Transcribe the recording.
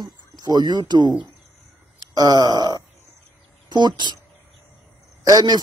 For you to put any.